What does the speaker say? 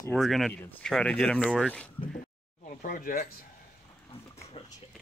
We're gonna try to get them to work. On the projects.